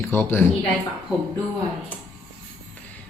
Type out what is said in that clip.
ครบเลย มีไดร์เป่าผมด้วย